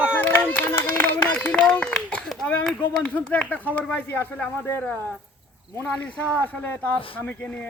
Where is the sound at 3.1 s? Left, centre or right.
Left.